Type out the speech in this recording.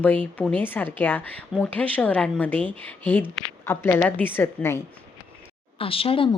मुंबई, पुणेसारख्या मोठ्या शहरांमध्ये हे आपल्याला दिसत नाही. आषाढ.